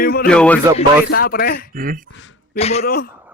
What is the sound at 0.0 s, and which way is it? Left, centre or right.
Speech, left.